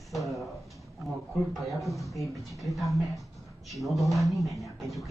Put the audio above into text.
Să mă culc pe ea pentru că e bicicleta mea și nu o dau la nimeni, pentru că